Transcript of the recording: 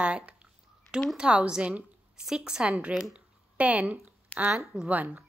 2,610 and 1.